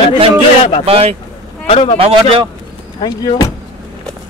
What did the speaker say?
Thank you, bye. बाबू हट जाओ। Thank you.